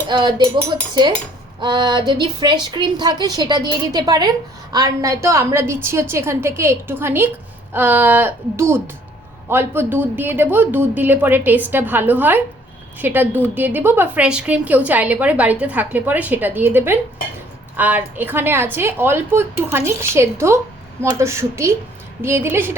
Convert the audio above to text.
দেব হচ্ছে, যদি fresh cream থাকে সেটা দিয়ে দিতে পারেন, আর নয়তো আমরা দিচ্ছি হচ্ছে এখান থেকে একটুখানি দুধ, অল্প দুধ দিয়ে দেবো। দুধ দিলে পরে টেস্টটা ভালো হয়, সেটা দুধ দিয়ে দেবো, বা ফ্রেশ ক্রিম কেউ চাইলে পরে বাড়িতে থাকলে পরে সেটা দিয়ে দেবেন। আর এখানে আছে অল্প একটুখানি সেদ্ধ মটরশুঁটি দিয়ে দিলে সেটা।